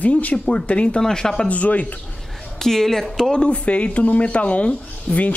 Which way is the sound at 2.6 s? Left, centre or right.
Centre.